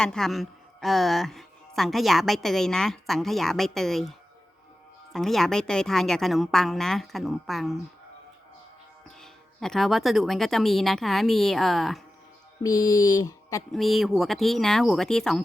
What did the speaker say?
การทำ สังขยาใบเตยนะ สังขยาใบเตย สังขยาใบเตยทานกับขนมปังนะ ขนมปัง นะคะ วัสดุมันก็จะมีนะคะ มีหัวกะทินะ หัวกะทิ2